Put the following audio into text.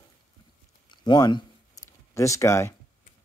One, this guy.